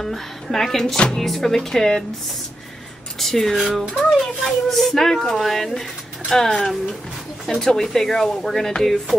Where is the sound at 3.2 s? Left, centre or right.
Centre.